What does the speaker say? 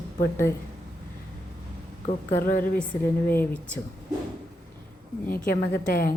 ഉപ്പിട്ട് കുക്കറിൽ ഒരു വിസിലിന് വേവിച്ചു. എനിക്ക് നമുക്ക് തേങ്ങ.